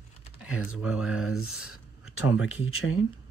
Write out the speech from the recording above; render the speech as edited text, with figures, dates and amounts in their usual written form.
As well as a Tomba keychain.